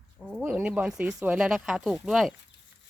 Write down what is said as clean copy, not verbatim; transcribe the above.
โอ้ยวันนี้บอลสีสวยและราคาถูกด้วย